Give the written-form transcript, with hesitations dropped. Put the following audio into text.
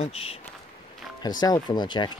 Lunch. Had a salad for lunch, actually.